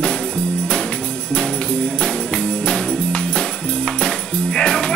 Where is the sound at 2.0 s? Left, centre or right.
Left.